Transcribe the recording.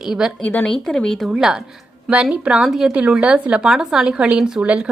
இவர் இதனை தெரிவித்துள்ளார். வன்னி பிராந்தியத்தில் உள்ள சில பாடசாலைகளின் சூழல்கள்.